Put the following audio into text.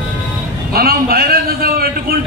మనం బహిరంగ సభ పెట్టుకుంటే.